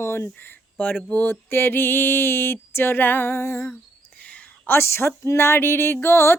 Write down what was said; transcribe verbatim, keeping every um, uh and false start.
পর্বতেরই চোরা। অসৎ নারীর।